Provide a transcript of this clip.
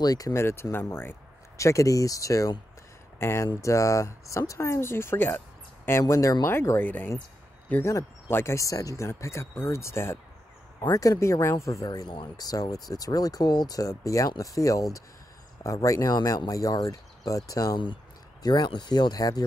Committed to memory. Chickadees too. And sometimes you forget. And when they're migrating, you're going to, like I said, you're going to pick up birds that aren't going to be around for very long. So it's really cool to be out in the field. Right now I'm out in my yard, but if you're out in the field, have your